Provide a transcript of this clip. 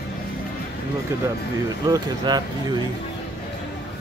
Look at that beauty. Look at that beauty.